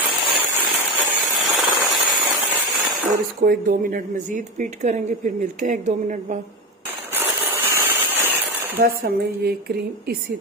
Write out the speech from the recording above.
और इसको 1-2 मिनट मज़ीद बीट करेंगे, फिर मिलते हैं 1-2 मिनट बाद। बस हमें ये क्रीम इसी